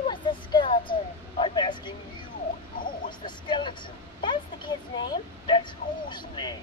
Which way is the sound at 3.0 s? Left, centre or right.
Centre.